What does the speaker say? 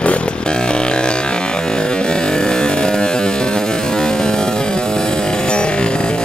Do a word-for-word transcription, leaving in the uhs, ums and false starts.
(no speech)